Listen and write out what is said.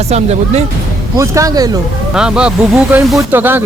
આસામ છે પૂછ નહીં, પૂછ કાં ગયેલો? હા બા, ભૂભુ કઈ પૂછ તો કાં.